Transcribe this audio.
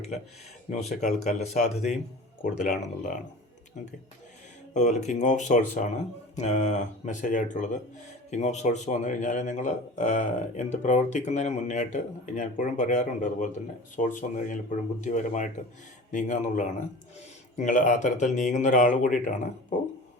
News കേൾക്കാനുള്ള സാധ്യതയും കൂടുതലാണെന്നുള്ളതാണ്. Okay, അതുപോലെ king of swords ആണ് മെസ്സേജ് ആയിട്ടുള്ളത്. King of swords വന്നു കഴിഞ്ഞാൽ നിങ്ങൾ എന്ത് പ്രവർത്തിക്കുന്നതിന് മുന്നേയായിട്ട് ഞാൻ എപ്പോഴും പറയാറുണ്ട്, അതുപോലെ തന്നെ സോൾസ് വന്നു കഴിഞ്ഞാൽ എപ്പോഴും ബുദ്ധിപരമായിട്ട് നീങ്ങുക എന്നുള്ളതാണ്. നിങ്ങൾ ആ തരത്തിൽ നീങ്ങുന്ന ഒരാൾ കൂടിയിട്ടാണ്. അപ്പോൾ